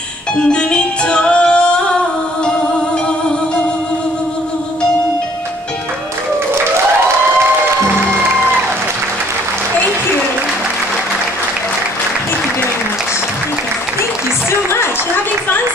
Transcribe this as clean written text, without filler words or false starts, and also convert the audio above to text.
Ganito. Thank you. Thank you very much. Thank you so much. You having fun?